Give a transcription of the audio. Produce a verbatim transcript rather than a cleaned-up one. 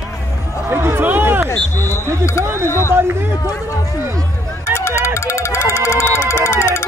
Take your time. Take your time. There's nobody there coming after you.